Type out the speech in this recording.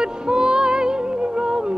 Find.